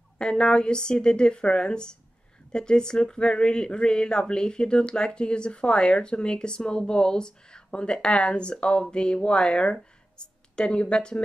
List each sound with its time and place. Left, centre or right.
0.2 s a woman's voice: centre